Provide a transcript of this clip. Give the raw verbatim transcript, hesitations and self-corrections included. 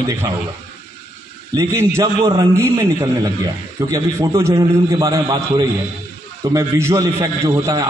देखा होगा। लेकिन जब वो रंगीन में निकलने लग गया, क्योंकि अभी फोटो जर्नलिज्म के बारे में बात हो रही है, तो मैं विजुअल इफेक्ट जो होता है।